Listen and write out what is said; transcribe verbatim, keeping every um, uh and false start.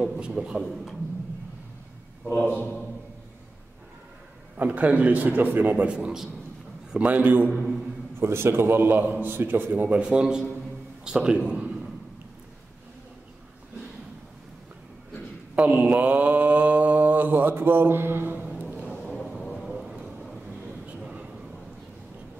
قصود الخلق. And kindly switch off your mobile phones. Remind you, for the sake of Allah, switch off your mobile phones. Istaqim. Allahu Akbar.